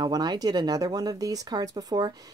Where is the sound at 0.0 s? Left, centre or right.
Right.